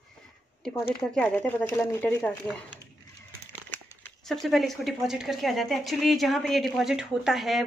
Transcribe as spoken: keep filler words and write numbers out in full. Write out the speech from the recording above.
Deposit करके आ जाते हैं, पता चला मीटर ही काट गया। सबसे पहले इसको डिपॉजिट करके आ जाते हैं। एक्चुअली जहाँ पे ये डिपॉजिट होता है।